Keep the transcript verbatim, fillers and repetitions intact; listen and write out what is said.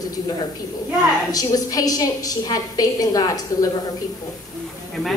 To do to her people. Yes. She was patient. She had faith in God to deliver her people. Amen.